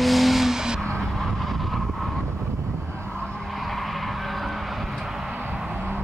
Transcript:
(no speech)